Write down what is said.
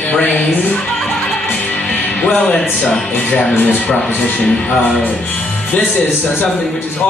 Brain. Well, let's examine this proposition. This is something which is